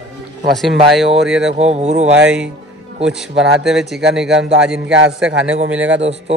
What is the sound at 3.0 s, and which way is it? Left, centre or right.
A man's voice, centre.